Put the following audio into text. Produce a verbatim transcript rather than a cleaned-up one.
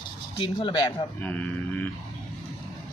กินคนละแบบครับ อืม